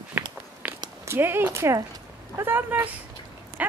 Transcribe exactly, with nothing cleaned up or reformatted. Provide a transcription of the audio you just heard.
Jeetje, wat anders.